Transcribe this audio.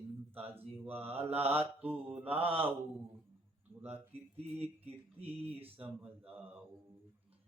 चिंता जीवाला तू लावू, तुला किती किती समजावू.